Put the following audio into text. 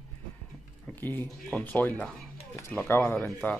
Aquí con Zoila, que se lo acaba de aventar.